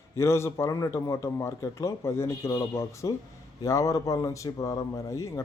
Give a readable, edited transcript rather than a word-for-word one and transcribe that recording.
ఈరోజు పలమనేరు టమోటా మార్కెట్లో 15 కిలోల బాక్సు 50 రూపాయల నుంచి ప్రారంభమైనాయి. ఇంకా.